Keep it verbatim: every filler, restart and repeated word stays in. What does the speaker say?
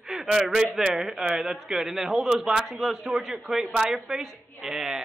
All right, right there. All right, that's good. And then hold those boxing gloves towards your, by your face. Yeah.